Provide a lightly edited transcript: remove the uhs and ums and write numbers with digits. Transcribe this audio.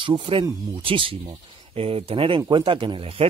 Sufren muchísimo. Tener en cuenta que en el ejército